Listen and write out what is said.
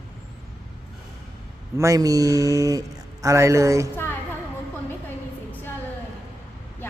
ไม่มีอะไรเลย ใช่ ถ้าสมมติคนไม่เคยมีสินเชื่อเลย อย